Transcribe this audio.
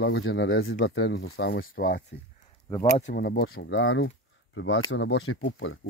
Prilagođena rezidba trenutno samoj situaciji. Prebacimo na bočnu granu, prebacimo na bočni pupoljak.